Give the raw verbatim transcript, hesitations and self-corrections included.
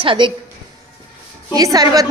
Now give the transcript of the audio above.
अच्छा देख, ये शरबत।